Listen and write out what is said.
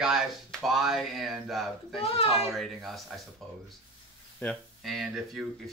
Guys, bye, and thanks for tolerating us, I suppose. Yeah. And if you